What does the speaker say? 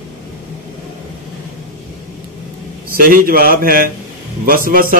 सही जवाब है वसवसा।